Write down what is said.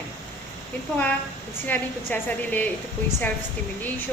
Yun po ha, pag sinabing pagsasarili, ito po yung self-stimulation.